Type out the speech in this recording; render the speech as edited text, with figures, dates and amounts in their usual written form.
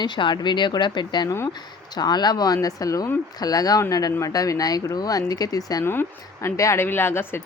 Short video కూడా పెట్టాను. చాలా బాగుంది అసలు, కలగా ఉన్నాడు అనమాట వినాయకుడు, అందుకే తీశాను. అంటే అడవిలాగా సెట్.